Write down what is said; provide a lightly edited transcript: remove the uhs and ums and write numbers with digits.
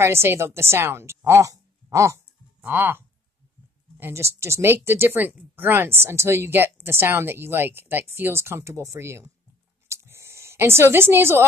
Try to say the sound. Ah, ah, ah. And just make the different grunts until you get the sound that you like, that feels comfortable for you. And so this nasal